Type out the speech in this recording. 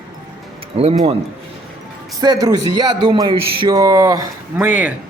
Лимон. Все, друзі, я думаю, що ми.